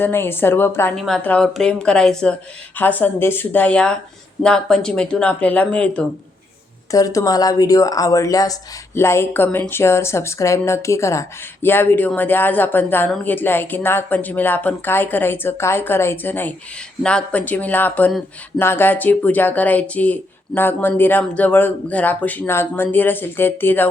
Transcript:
नाही, सर्व प्राणीमात्रावर प्रेम करायचं, हा संदेशसुद्धा या नागपंचमीतून आपल्याला मिळतो. तर तुम्हाला व्हिडिओ आवडल्यास like, comment, share, subscribe नक्की करा. या व्हिडिओमध्ये आज आपण जाणून घेतले आहे की नागपंचमीला आपण काय करायचं, काय करायचं नाही. नागपंचमीला आपण नागाची पूजा करायची. नागमंदिराजवळ घरापाशी नागमंदिर असेल ते जाऊन.